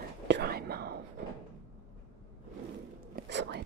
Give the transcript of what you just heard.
Dry mouth, sweat.